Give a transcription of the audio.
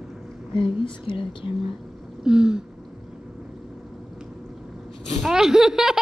Are you scared of the camera?